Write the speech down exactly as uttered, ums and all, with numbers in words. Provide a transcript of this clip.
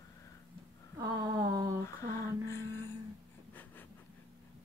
Oh, Connor.